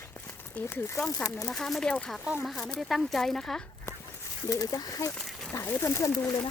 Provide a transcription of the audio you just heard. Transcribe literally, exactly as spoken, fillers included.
เอถือกล้องสั่นหน่อยนะคะ ไม่ได้เอาขากล้องมาค่ะ ไม่ได้ตั้งใจนะคะ เดี๋ยวเอจะให้ถ่ายให้เพื่อนๆดูเลยนะคะ.